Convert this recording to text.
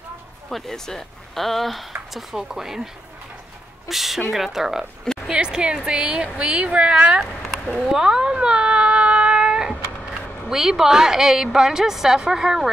What is it? It's a full queen. I'm gonna throw up. Here's Kenzie. We were at Walmart. We bought a bunch of stuff for her.